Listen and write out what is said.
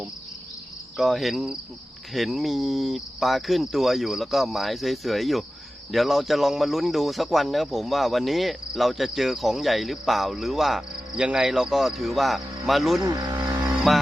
ก็เห็นมีปลาขึ้นตัวอยู่แล้วก็หมายสวยๆอยู่ เดี๋ยวเราจะลองมาลุ้นดูสักวันนะครับผมว่าวันนี้เราจะเจอของใหญ่หรือเปล่าหรือว่ายังไงเราก็ถือว่ามาลุ้น มา